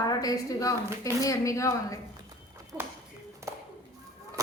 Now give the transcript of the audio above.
చాలా టేస్టీగా ఉంది, ఎమ్మి ఎమ్మిగా ఉంది.